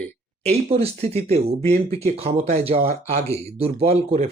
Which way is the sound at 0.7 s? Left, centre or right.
Right.